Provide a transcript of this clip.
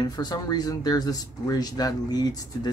And for some reason, there's this bridge that leads to this